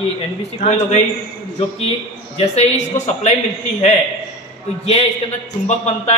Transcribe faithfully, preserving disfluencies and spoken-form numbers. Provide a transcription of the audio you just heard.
NBC coil हो गई, जो कि जैसे ही इसको सप्लाई मिलती है तो ये इसके अंदर चुंबक बनता है।